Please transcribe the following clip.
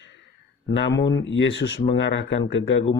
Namun Yesus mengarahkan kekaguman